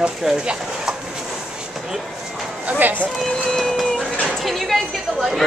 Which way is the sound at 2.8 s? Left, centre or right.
Right.